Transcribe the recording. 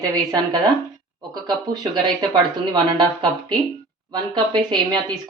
అయితే వేసాను కదా, 1 కప్పు షుగర్ అయితే పడుతుంది 1.5 కప్కి. 1 కప్పే సేమియా తీసుకు.